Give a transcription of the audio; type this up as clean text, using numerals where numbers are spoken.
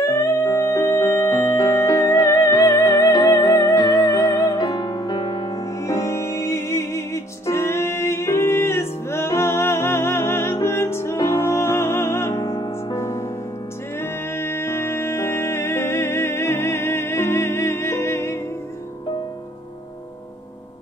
Each day is Valentine's Day.